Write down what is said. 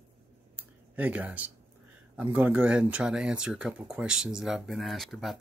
Hey guys, I'm going to go ahead and try to answer a couple questions that I've been asked about